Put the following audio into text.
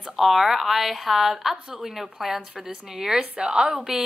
Are. I have absolutely no plans for this New Year's, so I will be